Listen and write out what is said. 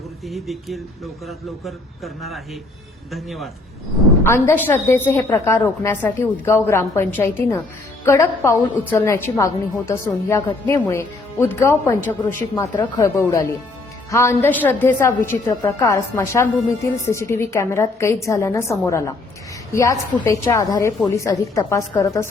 जागृतीही देखील लवकरात लवकर करणार आहे. धन्यवाद. अंधश्रद्धेचे हे प्रकार रोखण्यासाठी उदगाव ग्रामपंचायतीनं कडक पाऊल उचलण्याची मागणी होत असून या घटनेमुळे उदगाव पंचक्रोशीत मात्र खळबळ उडाली. हा अंधश्रद्धेचा विचित्र प्रकार स्मशानभूमीतील सीसीटीव्ही कॅमेऱ्यात कैद झाल्यानं समोर आला. याच फुटेजच्या आधारे पोलीस अधिक तपास करत असून.